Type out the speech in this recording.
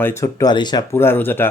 এই ছোট্ট আরিশা পুরা রোজাটা।